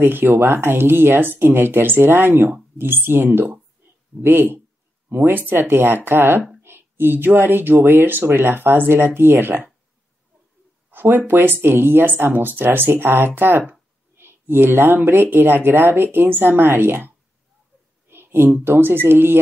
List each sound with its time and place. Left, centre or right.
0.0 s speech: right
3.3 s speech: right
4.2 s speech: right
10.9 s speech: right
18.1 s a woman's voice: right